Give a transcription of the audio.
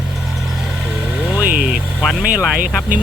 โอ้ยควันไม่ไหลครับ